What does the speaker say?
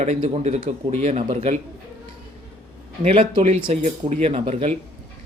அடைந்து கொண்டிருக்கக்கூடிய நபர்கள், நிலத்தொழில் செய்யக்கூடிய நபர்கள்.